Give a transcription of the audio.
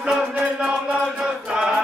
Sonnez l'horloge.